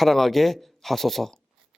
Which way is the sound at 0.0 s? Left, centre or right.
Centre.